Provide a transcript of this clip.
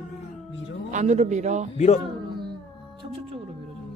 밀어. 안으로 밀어. 밀어. 척추 쪽으로 밀어주는.